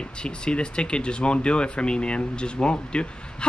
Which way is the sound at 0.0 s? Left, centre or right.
Left.